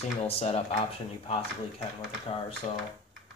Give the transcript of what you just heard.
Single setup option you possibly can with a car. So.